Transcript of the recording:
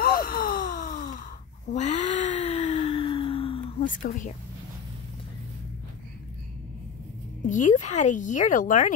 Wow. Let's go over here. You've had a year to learn.